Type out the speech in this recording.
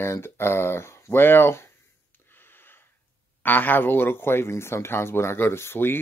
And, well, I have a little craving sometimes when I go to